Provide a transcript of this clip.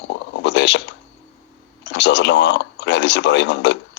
ഉപദേശം. നബി ഒരു ഹദീസിൽ പറയുന്നുണ്ട്.